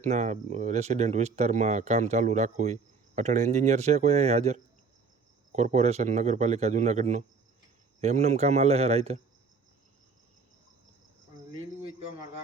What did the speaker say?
ના રેસિડેન્ટ વિસ્તારમાં કામ ચાલુ રાખવું હોય. અટાણે એન્જિનિયર છે કોઈ અહીં હાજર? કોર્પોરેશન, નગરપાલિકા જુનાગઢનો, એમનેમ કામ હાલે છે રાતે? પણ લીલું હોય તો અમારે.